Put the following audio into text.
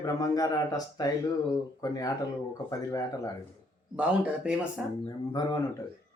బ్రహ్మంగారు ఆట స్టైలు కొన్ని ఆటలు ఒక 10-20 ఆటలు ఆడింది. బాగుంటుందా? ఫేమస్? నెంబర్ 1 ఉంటుంది.